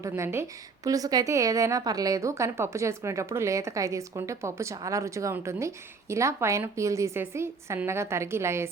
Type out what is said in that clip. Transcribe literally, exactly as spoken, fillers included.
ఉంటుందండి. పులుసుకైతే ఏదైనా పర్లేదు, కానీ పప్పు చేసుకునేటప్పుడు లేతకాయ తీసుకుంటే పప్పు చాలా రుచిగా ఉంటుంది. ఇలా పైన పీల్ తీసేసి సన్నగా తరిగి ఇలా.